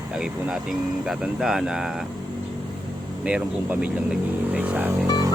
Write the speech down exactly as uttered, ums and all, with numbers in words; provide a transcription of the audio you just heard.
Lagi po nating tatandaan na meron pong pamilyang naghihintay sa atin.